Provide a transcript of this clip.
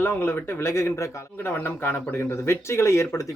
உங்களை விட்டு விலகுகின்ற காலங்கிற வண்ணம் காணப்படுகின்றது. வெற்றிகளை ஏற்படுத்தி.